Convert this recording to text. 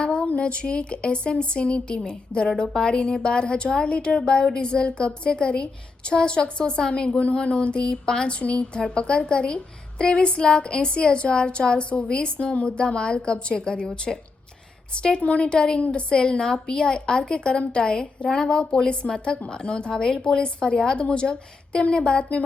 રાણાવાવ નજીક એસએમસીની ટીમે દરોડો પાડીને 12,000 લીટર બાયોડીઝલ કબજે કરી છ શખ્સો સામે ગુન્હો નોંધી પાંચની ધરપકડ કરી 23,80,420નો મુદ્દામાલ કબજે કર્યો છે. સ્ટેટ મોનિટરિંગ સેલના પીઆઈ આર.કે. કરમટાએ રાણાવાવ પોલીસ મથકમાં નોંધાવેલ પોલીસ ફરિયાદ મુજબ તેમને બાતમી.